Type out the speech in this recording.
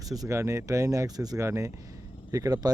Access కానీ, train access కానీ ఇక్కడ.